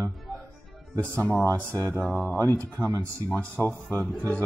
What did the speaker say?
This summer I said I need to come and see myself because